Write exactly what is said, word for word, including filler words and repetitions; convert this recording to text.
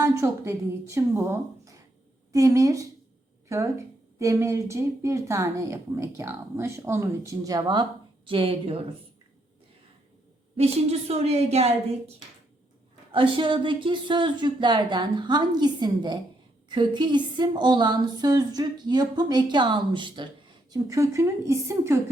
Çok dediği için bu. Demir, kök, demirci bir tane yapım eki almış. Onun için cevap C diyoruz. Beşinci soruya geldik. Aşağıdaki sözcüklerden hangisinde kökü isim olan sözcük yapım eki almıştır? Şimdi kökünün isim kökü